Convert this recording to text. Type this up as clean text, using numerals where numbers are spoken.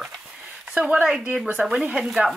So what I did was I went ahead and got